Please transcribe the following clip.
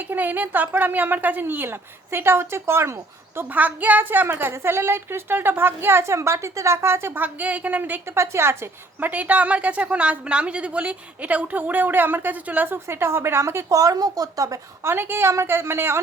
এখানে এনে তারপর আমি আমার কাছে নিয়ে এলাম, সেটা হচ্ছে কর্ম। তো ভাগ্যে আছে আমার কাছে সেলেলাইট ক্রিস্টালটা, ভাগ্যে আছে, বাটিতে রাখা আছে, ভাগ্যে এখানে আমি দেখতে পাচ্ছি আছে, বাট এটা আমার কাছে এখন আসবে না। আমি যদি বলি এটা উঠে উড়ে উড়ে আমার কাছে চলে আসুক, সেটা হবে না, আমাকে কর্ম করতে হবে। অনেকেই আমার কাছে মানে।